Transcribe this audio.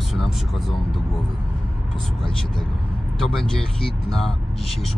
Nam przychodzą do głowy. Posłuchajcie tego. To będzie hit na dzisiejszą.